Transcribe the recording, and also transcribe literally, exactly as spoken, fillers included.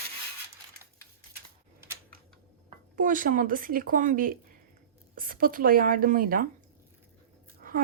Bu aşamada silikon bir spatula yardımıyla.